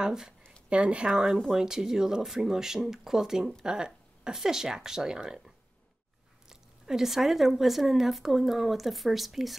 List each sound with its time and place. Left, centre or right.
0.0 s a sound: centre
0.7 s speech: right
6.5 s speech: centre